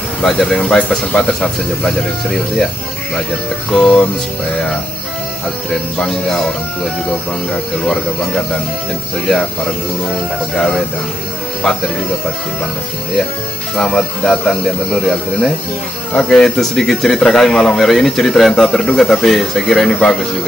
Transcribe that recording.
Belajar dengan baik, pesan Pater saat saja belajar yang serius ya. Belajar tekun supaya Altrin bangga, orang tua juga bangga, keluarga bangga, dan tentu saja para guru, pegawai, dan Pater juga pasti bangga semua ya. Selamat datang di Antaluri, Altrin ya. Oke, itu sedikit cerita kami malam hari ini, cerita yang tak terduga, tapi saya kira ini bagus juga.